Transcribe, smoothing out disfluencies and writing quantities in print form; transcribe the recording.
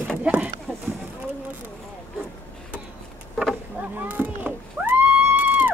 Yeah. I wasn't looking ahead. Go, Ellie!